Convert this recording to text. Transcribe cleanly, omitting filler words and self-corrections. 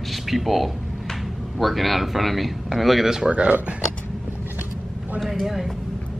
Just people working out in front of me. I mean, look at this workout. What are they doing?